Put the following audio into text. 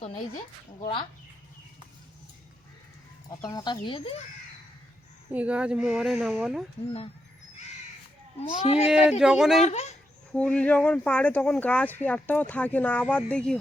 তো নেই যে গোড়া কত মোটা হয়ে দে। এই গাছ মরে না বলো? না। ছিঁড়ে যখন এই ফুল যখন পাড়ে তখন গাছ একটাও থাকে না, আবার দেখি।